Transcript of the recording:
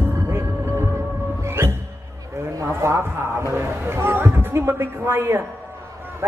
เดินมาฟ้าผ่ามาเลย นี่มันเป็นใครอ่ะ